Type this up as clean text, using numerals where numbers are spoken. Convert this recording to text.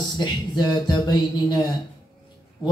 أصلح ذات بيننا.